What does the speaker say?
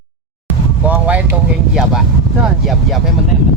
กองไว้ตรงเองเหยียบอ่ะ ใช่ เหยียบเหยียบให้มันแน่นอะ